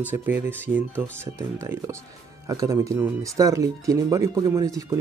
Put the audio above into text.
Un CP de 172. Acá también tienen un Starly, tienen varios Pokémon disponibles.